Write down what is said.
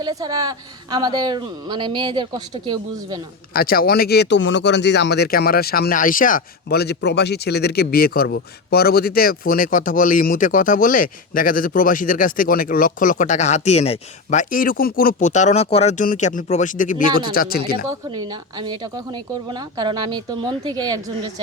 ছেলে ছাড়া আমাদের মানে মেয়েদের কষ্ট কেউ বুঝবে না। আচ্ছা, অনেকে তো মনে করেন যে আমাদের ক্যামেরার সামনে আইসা বলে যে প্রবাসী ছেলেদেরকে বিয়ে করব। পরবর্তীতে ফোনে কথা বলে, ইমুতে কথা বলে দেখা যায় যে প্রবাসীদের কাছ থেকে অনেক লক্ষ লক্ষ টাকা হাতিয়ে নেয়, বা এইরকম কোনো প্রতারণা করার জন্য কি আপনি প্রবাসীদেরকে বিয়ে করতে চাচ্ছেন কিনা? এটা কখনোই না, আমি এটা কখনোই করব না, কারণ আমি তো মন থেকে একজনের।